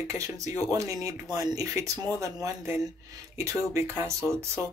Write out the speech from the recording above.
Applications, you only need one. If it's more than one, then it will be cancelled. So.